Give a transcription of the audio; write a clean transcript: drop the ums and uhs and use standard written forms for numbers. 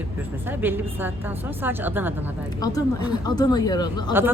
Yapıyoruz mesela. Belli bir saatten sonra sadece Adana'dan haber geliyor. Adana, evet, Adana yaralı. Adana.